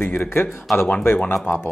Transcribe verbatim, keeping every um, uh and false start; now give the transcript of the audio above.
இருக்குது. அதை one by ஒன்னாக பார்ப்போம்.